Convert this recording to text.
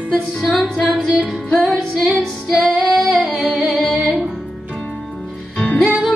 But sometimes it hurts instead. Never.